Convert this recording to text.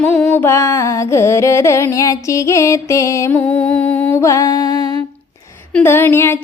मुभा, घर धण्याची घेते मुभा. धण्याची.